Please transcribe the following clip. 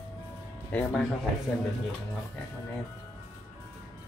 Để các bác có thể xem được nhiều sản phẩm khác bên em.